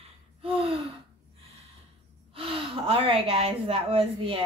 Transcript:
All right, guys, that was the